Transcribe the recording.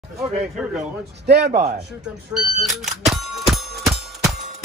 Okay, here we go. Stand by. Shoot them straight triggers.